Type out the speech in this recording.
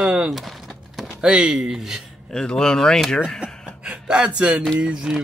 Hey. The Lone Ranger. That's an easy